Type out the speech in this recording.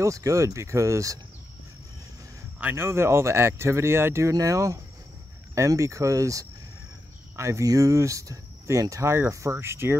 Feels good because I know that all the activity I do now, and because I've used the entire first year.